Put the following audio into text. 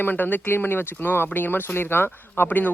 வந்து க்ளீன் பண்ணி வச்சுக்கணும் அப்படிங்கிற மாதிரி சொல்லியிருக்கான். அப்படி இந்த